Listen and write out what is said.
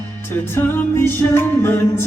เธอทำให้ฉันมั่นใจ